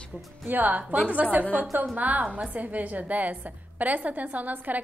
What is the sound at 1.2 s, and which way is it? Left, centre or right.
A woman's voice, right.